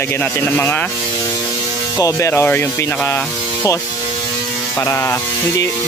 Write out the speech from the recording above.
Lagyan natin ng mga cover or yung pinaka hose para hindi.